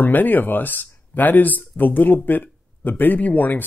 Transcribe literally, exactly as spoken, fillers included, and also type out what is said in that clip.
For many of us, that is the little bit, the baby warning.